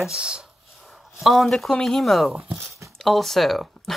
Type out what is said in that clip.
On the Kumihimo also.